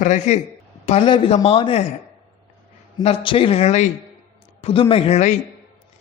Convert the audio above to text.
பிறகு பலவிதமான நற்செயல்களை, புதுமைகளை.